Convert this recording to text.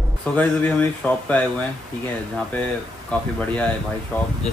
So guys अभी हम एक शॉप पे आए हुए हैं, ठीक है, जहाँ पे काफ़ी बढ़िया है भाई शॉप।